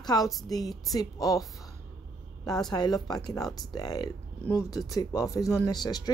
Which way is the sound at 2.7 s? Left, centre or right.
Centre.